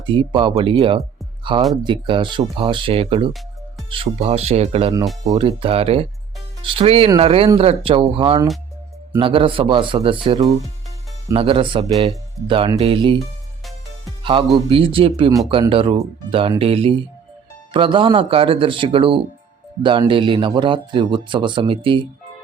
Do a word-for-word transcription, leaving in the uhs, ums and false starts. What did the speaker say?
ದೀಪಾವಳಿಯ ಹಾರ್ದಿಕ ಶುಭಾಶಯಗಳು ಶುಭಾಶಯಗಳನ್ನು ಕೋರಿದ್ದಾರೆ. ಶ್ರೀ ನರೇಂದ್ರ ಚೌಹಾಣ್, ನಗರಸಭಾ ಸದಸ್ಯರು, ನಗರಸಭೆ ದಾಂಡೇಲಿ ಹಾಗೂ B J P ಮುಖಂಡರು ದಾಂಡೇಲಿ, ಪ್ರಧಾನ ಕಾರ್ಯದರ್ಶಿಗಳು, ದಾಂಡೇಲಿ ನವರಾತ್ರಿ ಉತ್ಸವ ಸಮಿತಿ.